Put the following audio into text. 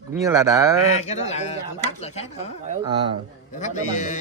Cũng như là đã cái đó là thử thách là khác đó. À. Thử thách thì.